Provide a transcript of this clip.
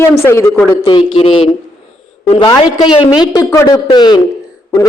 செய்து கொடுத்திருக்கிறேன். உன் வாழ்க்கையை மீட்டுக் கொடுப்பேன். உன்